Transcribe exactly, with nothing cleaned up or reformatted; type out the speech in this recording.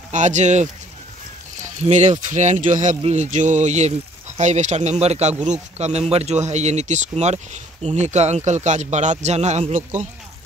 आज मेरे फ्रेंड जो है, जो ये five star member का ग्रुप का मेंबर जो है ये नीतीश कुमार, उन्हीं का अंकल का आज बारात जाना है हम लोग को।